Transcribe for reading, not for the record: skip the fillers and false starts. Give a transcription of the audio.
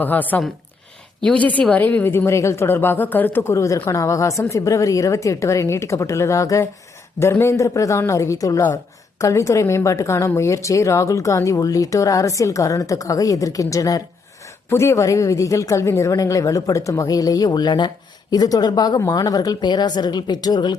அவகாசம். யுஜிசி வரைவு விதிமுறைகள் தொடர்பாக கருத்து கூறுவதற்கான அவகாசம் பிப்ரவரி 28 வரை நீட்டிக்கப்பட்டுள்ளதாக தர்மேந்திர பிரதான் அறிவித்துள்ளார். கல்வித்துறை மேம்பாட்டுக்கான முயற்சியை ராகுல் காந்தி உள்ளிட்டோர் அரசியல் காரணத்துக்காக எதிர்க்கின்றனர். புதிய வரைவு விதிகள் கல்வி நிறுவனங்களை வலுப்படுத்தும் வகையிலேயே உள்ளன. இது தொடர்பாக மாணவர்கள், பேராசிரியர்கள், பெற்றோர்கள்.